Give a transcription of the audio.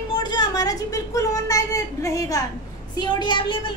Mode जो हमारा जी बिल्कुल ऑनलाइन रहेगा, COD available.